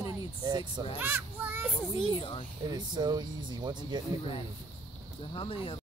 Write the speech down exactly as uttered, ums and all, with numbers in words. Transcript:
Gonna need six Excellent. radishes. What This is easy. we need are three It is so turnips and easy once you get in the three groove. radishes. So how many of